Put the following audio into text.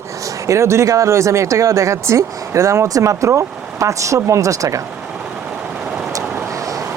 এটার দুটি কালার রয়েছে, আমি একটা কালার দেখাচ্ছি। এটার দাম হচ্ছে মাত্র 550 টাকা।